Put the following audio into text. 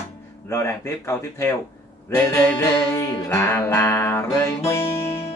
Rồi đàn tiếp câu tiếp theo, rê rê rê la la rê mi.